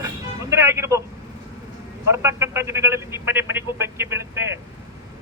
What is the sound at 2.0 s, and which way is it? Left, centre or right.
Speech, centre.